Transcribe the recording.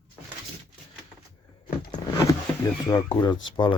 W piecu akurat spala.